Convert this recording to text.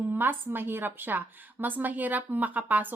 Mas mahirap siya. Mas mahirap makapasok.